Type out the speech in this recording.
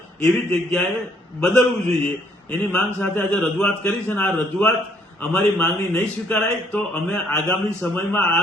એવી જગ્યાએ બદલવું જોઈએ, એની માંગ સાથે આજે રજૂઆત કરી છે. અને આ રજૂઆત અમારી માંગણી નહીં સ્વીકારાય તો અમે આગામી સમયમાં આ